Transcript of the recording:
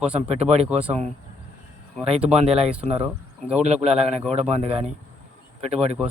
కోసం పెట్టుబడి కోసం రైతు బంధు ఎలా ఇస్తున్నారో గౌడులకు కూడా అలాగనే గౌడ బంధు కానీ పెట్టుబడి కోసం.